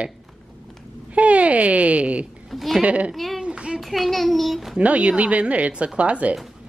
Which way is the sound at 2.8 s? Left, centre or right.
Right.